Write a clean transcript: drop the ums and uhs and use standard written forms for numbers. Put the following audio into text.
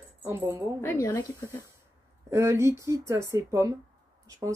En bonbon. Ouais, mais il y en a qui préfèrent. Liquide, c'est pomme. Je pense.